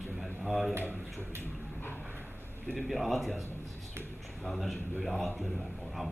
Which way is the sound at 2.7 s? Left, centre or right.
Centre.